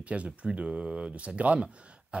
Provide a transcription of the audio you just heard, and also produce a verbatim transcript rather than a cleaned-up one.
Pièces de plus de, de sept grammes.